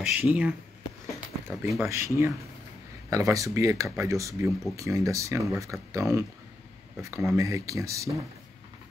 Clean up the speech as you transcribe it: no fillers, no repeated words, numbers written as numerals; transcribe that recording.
Baixinha, tá bem baixinha. Ela vai subir, é capaz de eu subir um pouquinho ainda assim, ó, não vai ficar tão... Vai ficar uma merrequinha assim, ó.